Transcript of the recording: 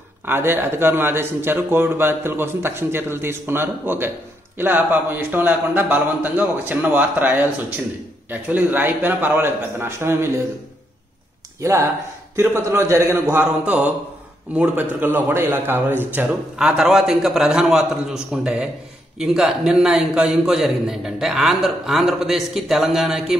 అదే అధికారులను ఆదేశించారు. కోవిడ్ బాధితుల కోసం తక్షణ చర్యలు తీసుకున్నారు. ఓకే, ఇలా పాపం ఇష్టం లేకుండా బలవంతంగా ఒక చిన్న వార్త రాయాల్సి వచ్చింది. యాక్చువల్లీ ఇది రాయిపోయినా పర్వాలేదు, పెద్ద నష్టమేమీ లేదు. ఇలా తిరుపతిలో జరిగిన ఘోరంతో మూడు పత్రికల్లో కూడా ఇలా కవరేజ్ ఇచ్చారు. ఆ తర్వాత ఇంకా ప్రధాన వార్తలు చూసుకుంటే ఇంకా నిన్న ఇంకో జరిగింది ఏంటంటే ఆంధ్రప్రదేశ్కి తెలంగాణకి.